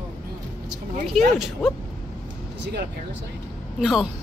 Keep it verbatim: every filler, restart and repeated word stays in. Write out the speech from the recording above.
You're huge. Whoop. Has he got a parasite? No.